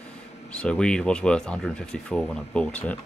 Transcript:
So weed was worth 154 when I bought it.